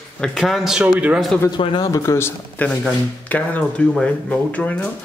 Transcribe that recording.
I can't show you the rest of it right now because then I cannot do my outro right now.